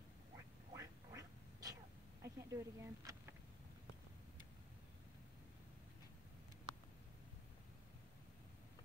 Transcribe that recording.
I can't do it again.